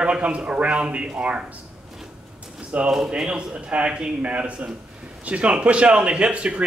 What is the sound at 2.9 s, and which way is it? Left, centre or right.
Speech, centre.